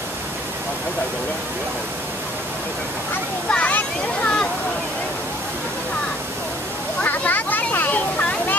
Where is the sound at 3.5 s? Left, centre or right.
Left.